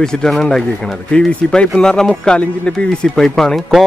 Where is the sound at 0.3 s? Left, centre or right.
Centre.